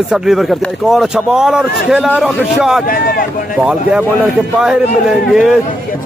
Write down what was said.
Deliver करते हैं एक और अच्छा बॉल और खेला rocket shot, ball गया बॉलर के बाहर मिलेंगे।